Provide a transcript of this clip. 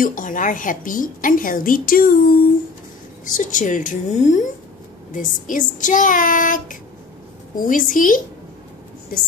You all are happy and healthy too. So children, this is Jack. Who is he? This